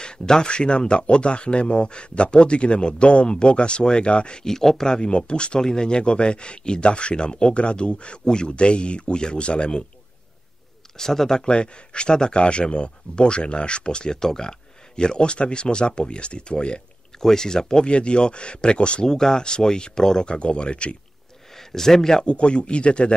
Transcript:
Davši nam da odahnemo, da podignemo dom Boga svojega i opravimo pustoline njegove i davši nam ogradu u Judeji, u Jeruzalemu. Sada dakle, šta da kažemo, Bože naš, poslije toga, jer ostavismo zapovijesti tvoje, koje si zapovjedio preko sluga svojih proroka govoreći: Zemlja u koju idete da